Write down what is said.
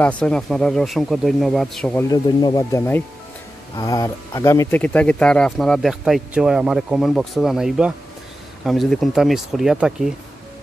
আছইন, আপনারারে অসংখ্য ধন্যবাদ, সকলরে ধন্যবাদ জানাই। আর আগামীতে কিতা কিতা আর আপনারা দেখতা ইচ্ছা অয়, আমারে কমেন্ট বক্সো জানাইবা, আমি যদি কুনটা মিস করিয়া থাকি।